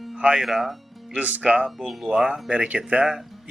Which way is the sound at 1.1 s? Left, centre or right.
Right.